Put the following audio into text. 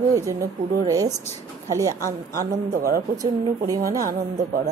ওই জন্য পুরো রেস্ট, খালি আনন্দ করা, প্রচণ্ড পরিমাণে আনন্দ করা।